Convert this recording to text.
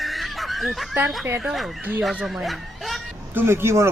কুত্তার পেটও ঘি হজম হয় না। তুমি কি মনে?